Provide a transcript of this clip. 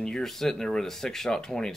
You're sitting there with a 6-shot 20.